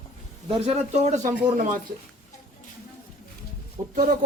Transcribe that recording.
தரிசனத்தோட சம்பூர்ணமாச்சு. உத்தர.